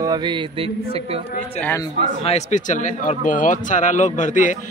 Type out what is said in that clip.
अभी देख सकते हो एंड हाँ स्पीच चल रहा है और बहुत सारा लोग भर्ती है।